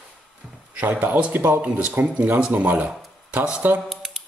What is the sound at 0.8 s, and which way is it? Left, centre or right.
A man's voice, right.